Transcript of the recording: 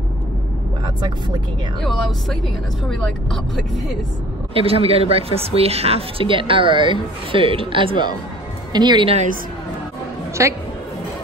Wow, it's like flicking out. Yeah, well, I was sleeping and it's probably like up like this. Every time we go to breakfast, we have to get Arrow food as well. And he already knows. Check.